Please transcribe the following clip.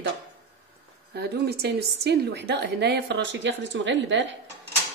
هادو 260 الوحدة هنايا في الرشيديه، خديتهم غير البارح.